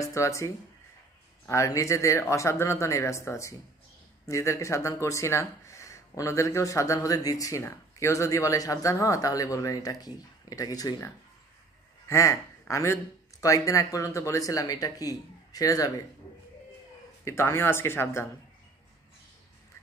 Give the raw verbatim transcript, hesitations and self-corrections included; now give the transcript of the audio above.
ব্যস্ত আছি আর নিজেদের অসাবধানতা নিয়ে ব্যস্ত আছি। নিজেদেরকে সাবধান করছি না, অন্যদেরকেও সাবধান হতে দিচ্ছি না। কেউ যদি বলে সাবধান হ, তাহলে বলবেন এটা কি, এটা কিছুই না। হ্যাঁ, আমিও কয়েকদিন আগ পর্যন্ত বলেছিলাম এটা কি, সেরে যাবে, কিন্তু আমিও আজকে সাবধান।